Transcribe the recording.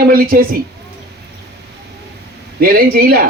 మళ్ళీ చేసి నేనేం చేయలే.